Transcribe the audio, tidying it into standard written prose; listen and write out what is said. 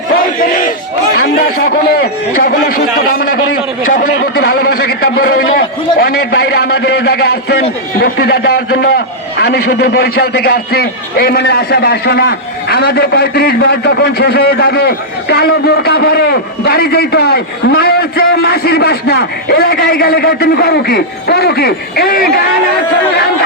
আমরা সকলে সকলে সুস্থ কামনা করি, সকলের প্রতি ভালোবাসা কৃতজ্ঞ রইল। অনেক বাইরে আমাদের এই জায়গায় আসছেন বক্তৃতা দেওয়ার জন্য। আমি শুধু বরিশাল থেকে আসছি। এই মনের আশা বাসনা, আমাদের 35 বয়স যখন শেষ হয়ে যাবে, কালো বোরকা পরে বাড়ি যেতে হয়, মায়ের চেয়ে মাসির বাসনা, এলাকায় গেলে তুমি করো কি করো কি, এই গান আর স্লোগান।